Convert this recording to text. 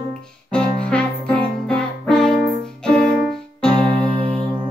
It has a pen that writes in ink.